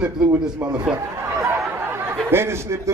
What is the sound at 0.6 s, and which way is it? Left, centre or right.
Speech, right.